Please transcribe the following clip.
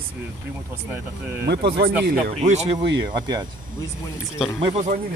Примут вас на этот. Мы как говорится, позвонили, на прием. Вышли вы опять. Вы звоните. Мы позвонили.